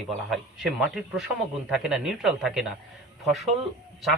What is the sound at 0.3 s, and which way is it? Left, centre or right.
Speech, centre.